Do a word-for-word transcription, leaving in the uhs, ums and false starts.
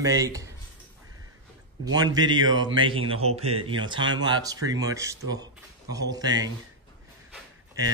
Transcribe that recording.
Make one video of making the whole pit, you know, time lapse pretty much the, the whole thing.